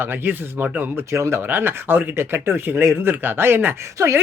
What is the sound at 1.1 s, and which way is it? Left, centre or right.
Speech, right.